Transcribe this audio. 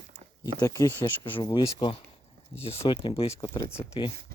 І таких, я ж кажу, близько зі сотні, близько 30.